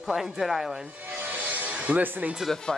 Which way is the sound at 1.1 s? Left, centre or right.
Right.